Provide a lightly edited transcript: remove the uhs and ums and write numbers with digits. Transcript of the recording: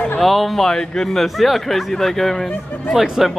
Oh my goodness, see how crazy they go, man. It's like so